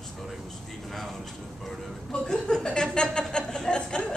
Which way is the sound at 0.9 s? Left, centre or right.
Centre.